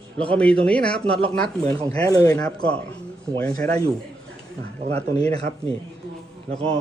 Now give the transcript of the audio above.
แล้วก็มีตรงนี้นะครับน็อตล็อกนัทเหมือนของแท้เลยนะครับ ก็หัวยังใช้ได้อยู่ ล็อกนัทตรงนี้นะครับนี่ แล้วก็